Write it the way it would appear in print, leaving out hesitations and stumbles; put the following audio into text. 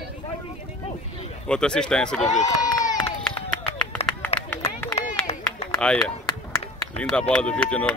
Outra assistência do Vitor. Aí, linda bola do Vitor de novo.